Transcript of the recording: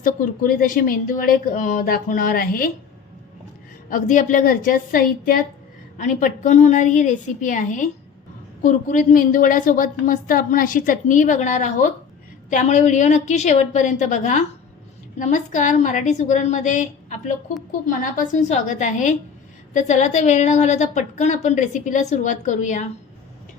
कुरकुरीत असे मेंदूवडे दाखवणार आहे. अगदी आपल्या घरच्याच साहित्यात आणि पटकन होणारी ही रेसिपी आहे. कुरकुरीत मेंदूवड्यासोबत मस्त आपण अशी चटणीही बघणार आहोत, त्यामुळे व्हिडिओ नक्की शेवटपर्यंत बघा. नमस्कार, मराठी सुगरणमध्ये आपलं खूप खूप मनापासून स्वागत आहे. तर चला तर वेळ न घालवता पटकन आपण रेसिपीला सुरुवात करूया.